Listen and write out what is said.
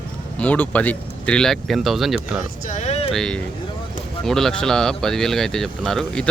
3.10, 3,10,000 చెప్తున్నారు. మరి 3,10,000గా అయితే చెప్తున్నారు. ఇతర.